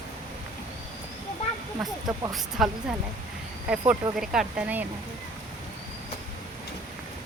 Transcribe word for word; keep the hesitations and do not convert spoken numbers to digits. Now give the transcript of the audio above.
मस्त पाऊस चालू झालाय, काय फोटो वगैरे काढता नाही येणार.